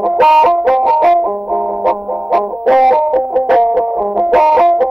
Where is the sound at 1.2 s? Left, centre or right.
Right.